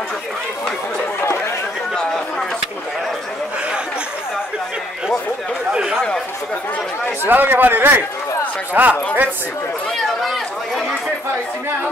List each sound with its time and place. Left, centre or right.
5.7 s a sound: centre
5.9 s chatter: centre
7.2 s a man's voice: right